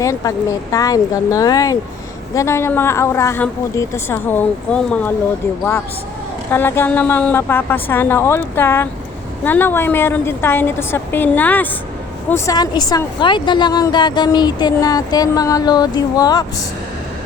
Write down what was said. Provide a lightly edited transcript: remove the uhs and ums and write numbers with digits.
Pag may time, ganun. Ganun ang mga aurahan po dito sa Hong Kong, mga Lodi Waps. Talagang namang mapapasana all ka. Na naway meron din tayo nito sa Pinas. Kung saan isang card na lang ang gagamitin natin, mga Lodi Waps.